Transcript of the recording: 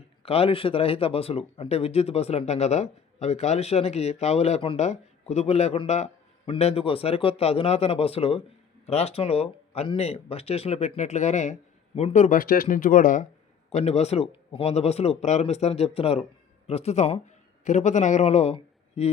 కాలుష్య రహిత బస్సులు అంటే విద్యుత్ బస్సులు అంటాం కదా, అవి కాలుష్యానికి తావు లేకుండా కుదుపు లేకుండా ఉండేందుకు సరికొత్త అధునాతన బస్సులు రాష్ట్రంలో అన్ని బస్ స్టేషన్లు పెట్టినట్లుగానే గుంటూరు బస్ స్టేషన్ నుంచి కూడా కొన్ని బస్సులు, ఒక 100 బస్సులు ప్రారంభిస్తారని చెప్తున్నారు. ప్రస్తుతం తిరుపతి నగరంలో ఈ